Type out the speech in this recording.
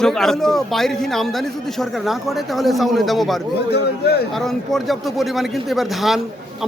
হলো বাইরে থেকে আমদানি যদি সরকার না করে তাহলে চাউলের দামও বাড়বে, কারণ পর্যাপ্ত পরিমাণে কিন্তু এবার ধান।